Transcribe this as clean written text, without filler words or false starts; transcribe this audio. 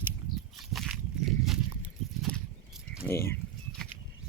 นี่